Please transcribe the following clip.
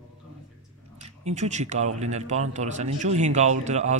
Ինչու՞ չի կարող լինել, պարոն Թորոսյան, ինչու 500